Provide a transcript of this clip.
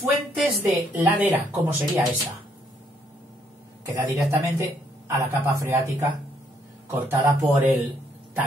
Fuentes de ladera, como sería esta, que da directamente a la capa freática cortada por el.